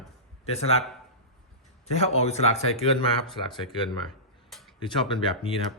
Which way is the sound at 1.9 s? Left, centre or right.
Centre.